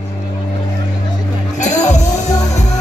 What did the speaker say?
And I hold my